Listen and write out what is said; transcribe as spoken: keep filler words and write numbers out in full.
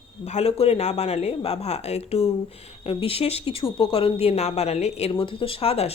ভালো করে না বানালে বা একটু বিশেষ কিছু উপকরণ দিয়ে না বানালে এর মধ্যে তো স্বাদ আসে।